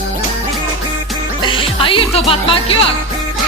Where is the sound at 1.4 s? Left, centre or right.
Centre.